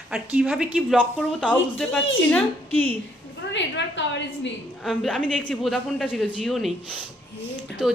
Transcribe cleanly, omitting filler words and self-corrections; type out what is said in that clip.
আর কিভাবে কি ব্লগ করবো তাও বুঝতে পারছি না। কি কোনো নেটওয়ার্ক কভারেজ নেই। আমি দেখছি ভোডাফোনটা ছিল, জিও নেই। তো।